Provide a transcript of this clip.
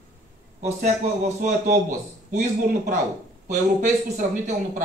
В своята област, по изборно право, по европейско сравнително право.